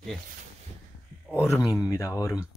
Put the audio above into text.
예, 얼음입니다. 얼음.